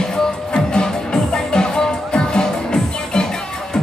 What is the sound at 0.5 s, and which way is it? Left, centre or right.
Music, left.